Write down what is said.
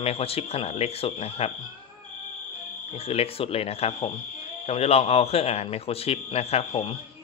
ไมโครชิปขนาดเล็กสุดนะครับ นี่คือเล็กสุดเลยนะครับผมเดี๋ยวผมจะลองเอาเครื่องอ่านไมโครชิปนะครับผม